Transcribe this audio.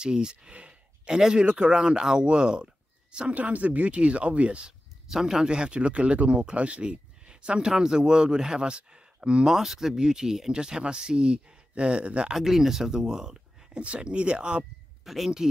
Seas. And as we look around our world, sometimes the beauty is obvious. Sometimes we have to look a little more closely. Sometimes the world would have us mask the beauty and just have us see the ugliness of the world. And certainly there are plenty.